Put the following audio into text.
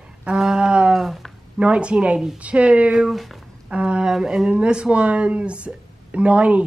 1982. And then this one's 90.